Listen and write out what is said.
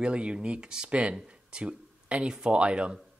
Really unique spin to any fall item.